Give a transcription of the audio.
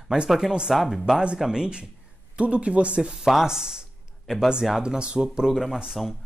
Mas para quem não sabe, basicamente, tudo que você faz é baseado na sua programação.